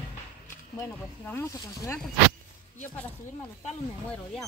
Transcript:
Bueno, pues vamos a continuar porque yo para subirme a los palos me muero ya.